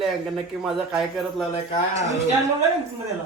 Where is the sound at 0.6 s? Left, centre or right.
Centre.